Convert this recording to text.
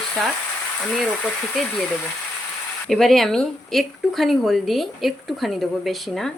শাক আমি এর ওপর থেকে দিয়ে দেবো। এবারে আমি একটুখানি হলদি, একটুখানি দেবো, বেশি না।